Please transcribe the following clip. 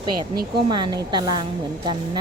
8 นี่ก็มาในตารางเหมือนกันนะ